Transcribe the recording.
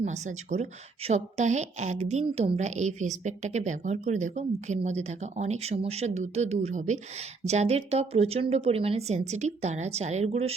Massage করো। সপ্তাহে একদিন তোমরা এই ফেস প্যাকটাকে ব্যবহার করে দেখো, মুখের মধ্যে থাকা অনেক সমস্যা দ্রুত দূর হবে। যাদের ত্বক প্রচণ্ড পরিমাণে সেন্সিটিভ, তারা চালের গুঁড়োর।